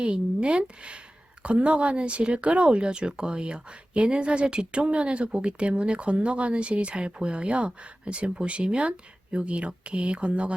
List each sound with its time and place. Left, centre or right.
0.0 s speech: right